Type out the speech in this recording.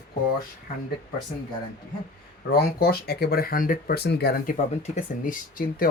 কস 100% guarantee. হ্যাঁ, রং কস একেবারে 100% guarantee পাবেন, ঠিক আছে? নিশ্চিন্তে।